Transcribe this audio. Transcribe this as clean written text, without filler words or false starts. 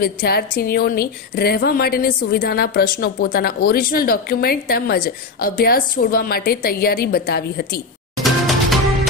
વિદ્યાર્થીનીઓની રહેવા માટેની સુવિધાના પ્રશ્નો, પોતાના ઓરિજિનલ ડોક્યુમેન્ટ તેમજ અભ્યાસ છોડવા માટે તૈયારી બતાવી હતી.